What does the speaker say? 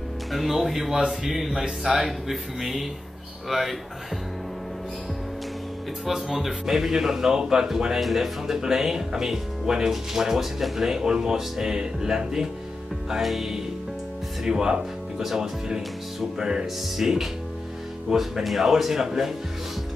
And know he was here in my side with me, like, it was wonderful. Maybe you don't know, but when I left from the plane, I mean, when I was in the plane, almost landing, I threw up because I was feeling super sick. It was many hours in a plane.